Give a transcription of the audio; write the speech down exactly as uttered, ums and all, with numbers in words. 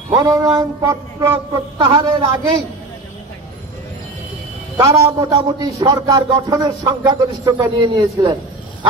মনোনয়নপত্র প্রত্যাহারের আগেই তারা মোটামুটি সরকার গঠনের সংখ্যাগরিষ্ঠতা নিয়ে নিয়েছিলেন।